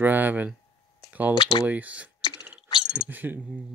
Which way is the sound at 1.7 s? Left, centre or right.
Centre.